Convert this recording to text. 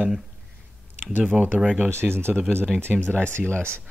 Devote the regular season to the visiting teams that I see less.